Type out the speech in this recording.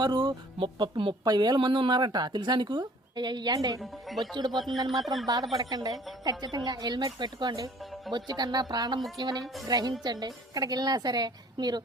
వారు 30,000 మంది ఉన్నారంట, తెలుసా నీకు? అయ్యండి, బొచ్చు ఊడిపోతుందని మాత్రం బాధపడకండి. ఖచ్చితంగా హెల్మెట్ పెట్టుకోండి. బొచ్చు కన్నా ప్రాణం ముఖ్యమని గ్రహించండి. ఎక్కడికి వెళ్ళినా సరే మీరు.